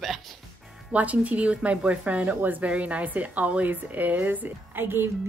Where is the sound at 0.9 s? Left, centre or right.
Right.